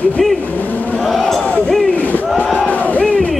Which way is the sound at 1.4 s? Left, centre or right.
Left.